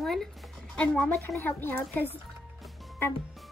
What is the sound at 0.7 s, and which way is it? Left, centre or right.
Speech, centre.